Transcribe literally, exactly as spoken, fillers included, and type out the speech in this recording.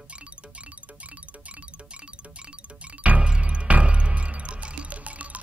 (no speech)